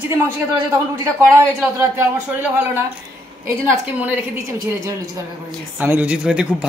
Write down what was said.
লুচিতে মাংস খেতে বলেছে, তখন রুটিটা করা হয়েছিল অত রাত্রে, আমার শরীরও ভালো না, এই জন্য আজকে মনে রেখে দিয়েছি আমি ছেলের জন্য লুচি তরকারি করে নিয়ে এসেছি। আমি লুচি খেতে খুব।